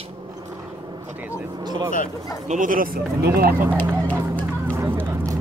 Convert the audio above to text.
어떻게 했어요? 너무 들었어. 너무 나빠.